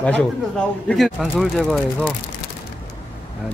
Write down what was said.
마셔. 이렇게 산솔 제과에서.